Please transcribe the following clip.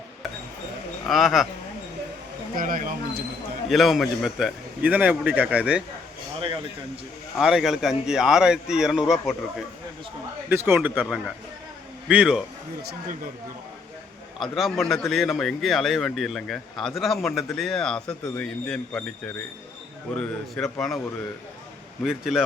ஆஹா. இலவ மஞ்சு மெத்தை. இதனை எப்படி காக்கா இது? 6.25க்கு 5. 6.25க்கு 5, 6200 ரூவா போட்டிருக்கு. டிஸ்கவுண்ட்டு தர்றாங்க. பீரோ. Single door bureau. அதிராம்பட்டினத்திலேயே நம்ம எங்கேயும் அலைய வேண்டிய இல்லைங்க. அதிராம்பட்டினத்திலேயே அசத்துது இந்தியன் ஃபர்னிச்சரு. ஒரு சிறப்பான ஒரு முயற்சியில்.